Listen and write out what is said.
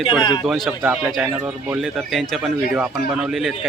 थोडेसे दोन शब्द आपल्या चॅनलवर बोलले तर त्यांचे पण व्हिडिओ आपण बनवलेले आहेत.